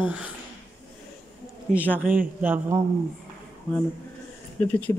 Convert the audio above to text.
Les jarrets d'avant, voilà. Le petit.